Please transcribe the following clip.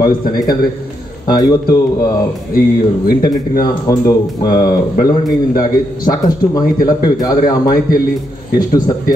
ಭಾವಿಸ್ತೇನೆ. ಯಾಕಂದ್ರೆ ಇವತ್ತು ಈ ಇಂಟರ್ನೆಟ್ಟಿನ ಒಂದು ಬೆಳವಣಿಗೆಯಿಂದಾಗಿ ಸಾಕಷ್ಟು ಮಾಹಿತಿ ಲಭ್ಯವಿದೆ. ಆದರೆ ಆ ಮಾಹಿತಿಯಲ್ಲಿ ಎಷ್ಟು ಸತ್ಯ.